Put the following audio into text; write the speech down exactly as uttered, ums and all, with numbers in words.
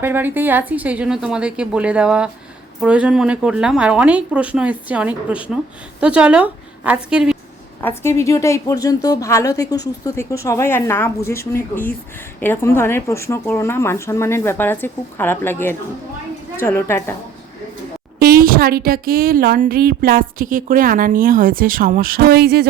বাপের বাড়িতেই আছি, সেই জন্য তোমাদেরকে বলে দেওয়া প্রয়োজন মনে করলাম। আর অনেক প্রশ্ন এসছে, অনেক প্রশ্ন। তো চলো আজকের আজকের ভিডিওটা এই পর্যন্ত। ভালো থেকো, সুস্থ থেকো সবাই। আর না বুঝে শুনে প্লিজ এরকম ধরনের প্রশ্ন করো না, মান সম্মানের ব্যাপার আছে, খুব খারাপ লাগে আর কি। চলো টাটা। এই শাড়িটাকে লন্ড্রির প্লাস্টিকে করে আনা নিয়ে হয়েছে সমস্যা। তো এই যে।